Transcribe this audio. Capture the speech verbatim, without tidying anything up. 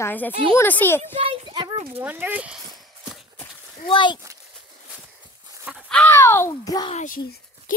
Guys, if you want to see it, you guys ever wondered, like, oh gosh, he's.